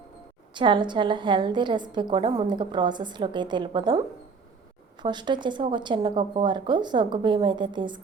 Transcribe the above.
చాలా చాలా healthy recipe కూడా. ముందుగా ప్రాసెస్లోకి అయితే వెళ్ళిపోదాం. ఫస్ట్ వచ్చేసి ఒక చిన్న కప్పు వరకు సగ్గు బియ్యం అయితే.